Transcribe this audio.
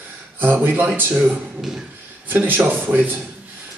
We'd like to finish off with